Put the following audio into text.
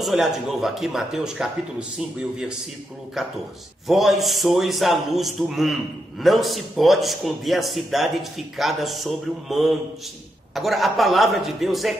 Vamos olhar de novo aqui Mateus capítulo 5 e o versículo 14. Vós sois a luz do mundo. Não se pode esconder a cidade edificada sobre um monte. Agora, a palavra de Deus é